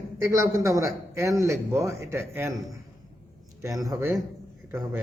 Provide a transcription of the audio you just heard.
এগুলাও কিন্তু আমরা এন লিখবো, এটা এন, এন হবে, এটা হবে।